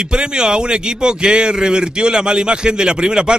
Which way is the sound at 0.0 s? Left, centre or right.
Right.